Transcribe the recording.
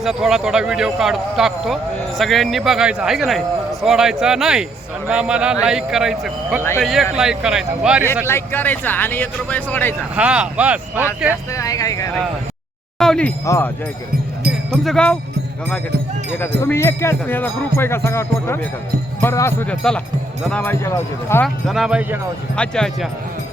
थोडा थोडा व्हिडिओ काढ टाकतो, सगळ्यांनी बघायचा आहे का नाही, सोडायचा नाही. आणि मामाला लाईक करायचं, फक्त एक लाईक करायचं वारीसाठी. एक लाईक करायचा आणि 1 रुपये सोडायचा. हा, बस, ओके. जास्त काय काय करायचं. माऊली. हा, जय किरण. तुमचं गाव? गंगाखेड, एकाच. तुम्ही एकाच ह्याचा ग्रुप आहे का सगळा टोटल? बरं, असू द्या, चला. जनाबाईच्या गावचे. हा? जनाबाईच्या गावचे. अच्छा.